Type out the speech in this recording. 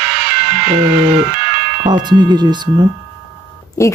6. Geceye sanırım.